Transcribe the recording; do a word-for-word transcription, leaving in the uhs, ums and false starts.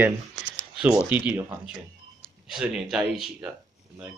是我弟弟的房间，是连在一起的。你们。